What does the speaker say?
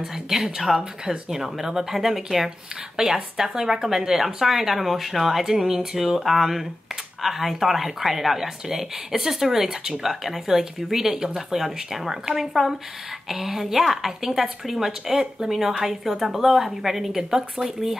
I get a job because, you know, middle of a pandemic here. But yes, definitely recommend it. I'm sorry I got emotional. I didn't mean to. I thought I had cried it out yesterday. It's just a really touching book, and I feel like if you read it, you'll definitely understand where I'm coming from. And yeah, I think that's pretty much it. Let me know how you feel down below. Have you read any good books lately?